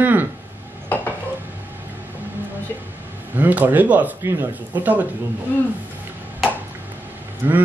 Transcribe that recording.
うん。美味しい。なんかレバー好きになりそう。これ食べてどんどん。うん。うん。